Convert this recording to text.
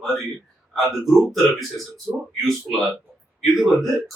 மாதிரி அந்த group therapy செஷன்ஸும் யூஸ்ஃபுல்லா இருக்கும். இது வந்து.